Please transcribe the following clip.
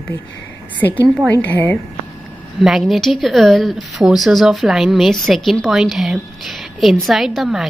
पे। Second point है magnetic forces of line में सेकंड पॉइंट है, inside the